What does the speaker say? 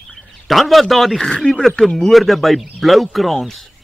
Dan was daar die gruwelike moorde by Bloukrans.